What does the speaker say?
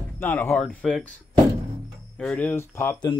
Not a hard fix. There it is, popped in.